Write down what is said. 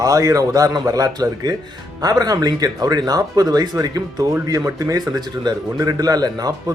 1000 உதாரணம் வரலாற்றுல இருக்கு. ஆபிரகாம் லிங்கன் அவருடைய 40 வயசு வரைக்கும் தோல்வியை மட்டுமே சந்திச்சுட்டு இருந்தார். 1-2 இல்ல, 40.